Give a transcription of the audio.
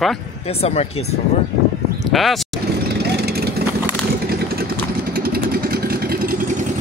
Pensa, Marquinhos, por favor. Ah.